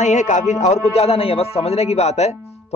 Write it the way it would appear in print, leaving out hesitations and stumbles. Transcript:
नहीं है काफी और कुछ ज्यादा नहीं है, बस समझने की बात है।